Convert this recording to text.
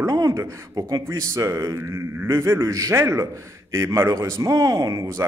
Hollande pour qu'on puisse lever le gel. Et malheureusement, on nous a